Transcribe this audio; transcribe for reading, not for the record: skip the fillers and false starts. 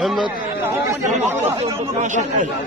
محمد.